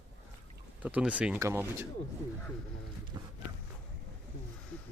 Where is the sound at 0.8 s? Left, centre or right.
Centre.